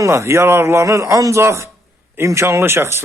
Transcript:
Yararlanır ancaq imkanlı şəxslər.